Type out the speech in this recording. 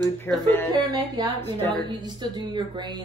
Food pyramid. The food pyramid, yeah. You know, you still do your grains.